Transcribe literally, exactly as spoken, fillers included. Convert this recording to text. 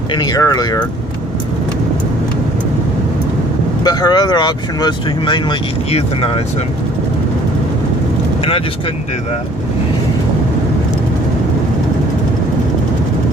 Any earlier. But her other option was to humanely euthanize him. And I just couldn't do that.